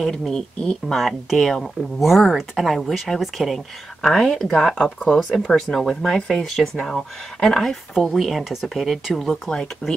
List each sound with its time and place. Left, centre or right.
0.0 s speech: centre
0.9 s speech: centre